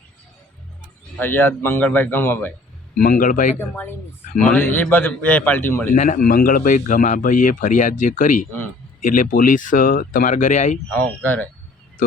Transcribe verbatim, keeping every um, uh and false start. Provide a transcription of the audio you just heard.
ફરિયાદ મંગળભાઈ ગમાભાઈ. મંગળભાઈ મંગળ- એ બધું બે પાર્ટી મળી. ના ના, મંગળભાઈ ગમાભાઈએ ફરિયાદ જે કરી હમ એટલે પોલીસ અ, તમારા ઘરે આવી? હા, ઘરે. તો.